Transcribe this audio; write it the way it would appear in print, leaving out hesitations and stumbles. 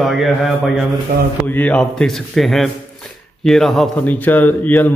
आ गया है भाई आमिर का। तो ये आप देख सकते हैं, ये रहा फर्नीचर, ये।